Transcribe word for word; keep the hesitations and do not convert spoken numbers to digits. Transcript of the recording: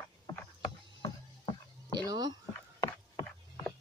You know.